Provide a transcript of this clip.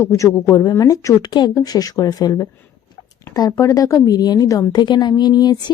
চুকু চুকু করবে, মানে চটকে একদম শেষ করে ফেলবে। তারপরে দেখো বিরিয়ানি দম থেকে নামিয়ে নিয়েছি।